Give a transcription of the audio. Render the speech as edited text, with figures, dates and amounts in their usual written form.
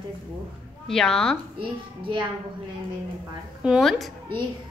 Buch. Ja. Ich gehe am Wochenende in den Park. Und? Ich.